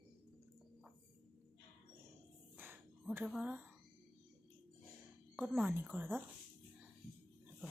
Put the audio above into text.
উঠে পড়ো, good morning করে দাও।